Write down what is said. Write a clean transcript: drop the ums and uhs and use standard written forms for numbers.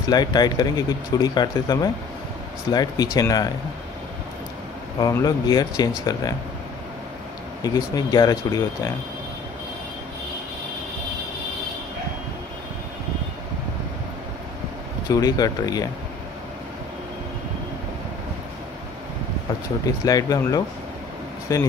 Slide tight करेंगे क्योंकि चूड़ी काटते समय स्लाइड पीछे ना आए। और हम लोग गियर चेंज कर रहे हैं क्योंकि इसमें 11 चूड़ी होते हैं। चूड़ी कट रही है और छोटी स्लाइड पे हम लोग इसे।